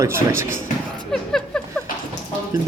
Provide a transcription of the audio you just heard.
진행시켰습니다.